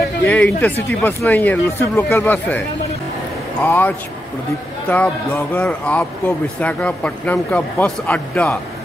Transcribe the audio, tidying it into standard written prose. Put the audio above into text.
ये इंटरसिटी बस नहीं है, सिर्फ लोकल बस है। आज प्रदीप्ता ब्लॉगर आपको विशाखापट्टनम का बस अड्डा।